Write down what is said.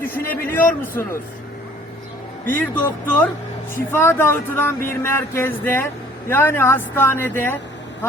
Düşünebiliyor musunuz? Bir doktor şifa dağıtılan bir merkezde, yani hastanede.